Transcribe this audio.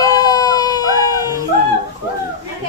I knew you were recording.